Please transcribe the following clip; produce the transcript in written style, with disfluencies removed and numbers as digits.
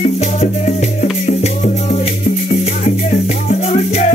(no speech)